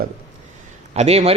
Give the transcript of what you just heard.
அதே மாதிரி.